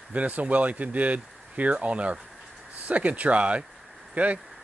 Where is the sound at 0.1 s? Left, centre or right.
Right.